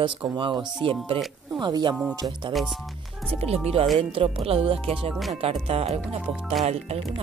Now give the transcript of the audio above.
Como hago siempre, no había mucho esta vez. Siempre los miro adentro por las dudas que haya alguna carta, alguna postal, alguna.